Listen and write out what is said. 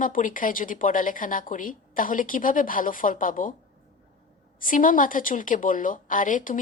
পরীক্ষায় যদি পড়ালেখা না করি তাহলে কিভাবে ভালো ফল পাব? সীমা মাথা চুলকে বলল, আরে তুমি।